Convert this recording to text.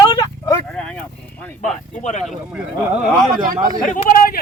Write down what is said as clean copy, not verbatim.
બસ, ઉપર રહેજો. ઘડીક ઉપર આવજો.